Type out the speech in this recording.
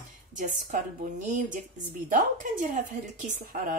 ديال السكر البني وديال الزبيده، وكنديرها في هذا الكيس الحراري.